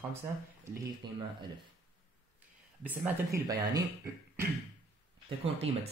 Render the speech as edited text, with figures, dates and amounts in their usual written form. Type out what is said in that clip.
5 اللي هي قيمة ألف. باستعمال تمثيل بياني تكون قيمة.